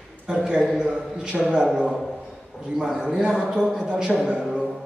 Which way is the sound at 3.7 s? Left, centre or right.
Centre.